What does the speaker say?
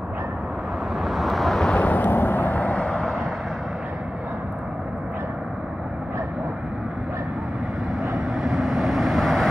(no speech)